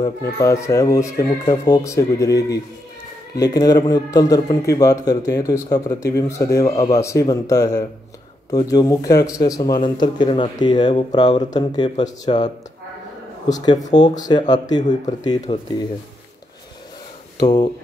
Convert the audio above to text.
अपने पास है वो उसके मुख्य फोकस से गुजरेगी। लेकिन अगर अपने उत्तल दर्पण की बात करते हैं तो इसका प्रतिबिंब सदैव आभासी बनता है। तो जो मुख्य अक्ष के समानांतर किरण आती है वो परावर्तन के पश्चात उसके फोकस से आती हुई प्रतीत होती है। तो।